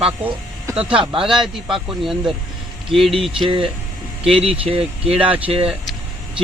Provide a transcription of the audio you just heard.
પાકો તથા બાગાયતી પાકોની અંદર કેડી છે, કેરી છે, કેળા છે.